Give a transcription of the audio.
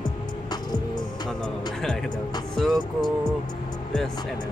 No, like the circle, this and then.